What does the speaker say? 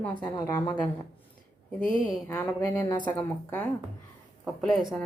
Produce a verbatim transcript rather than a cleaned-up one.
మా ఛానల్ రామగంగ. ఇది ఆనపకాయ నిన్న సగం ముక్క పప్పులో వేసాను.